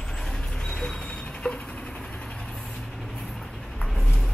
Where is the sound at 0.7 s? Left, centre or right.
Centre.